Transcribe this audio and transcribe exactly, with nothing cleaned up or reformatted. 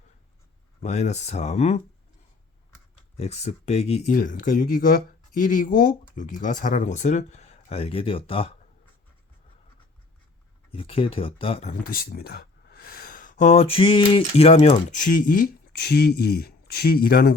마이너스 삼 x 빼기 일. 그러니까 여기가 일이고 여기가 사라는 것을 알게 되었다. 이렇게 되었다라는 뜻이 됩니다. 어, 지이라면 지이, 지이, 지이라는.